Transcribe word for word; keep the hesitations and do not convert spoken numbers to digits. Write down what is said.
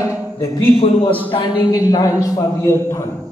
The people who are standing in lines for their turn.